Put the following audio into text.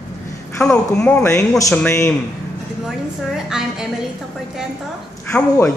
Hello, good morning. What's your name? Good morning, sir. I'm Emelita Portento. How old are